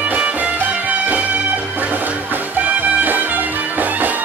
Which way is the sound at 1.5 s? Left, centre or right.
Right.